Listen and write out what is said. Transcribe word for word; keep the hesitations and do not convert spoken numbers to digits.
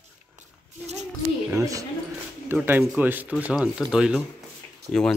हेर्नुहोस्, त्यो टाइमको यस्तो छ अन्त दैलो यो। वान।